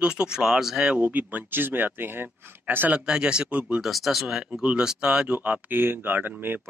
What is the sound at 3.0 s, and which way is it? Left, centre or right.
Speech, centre.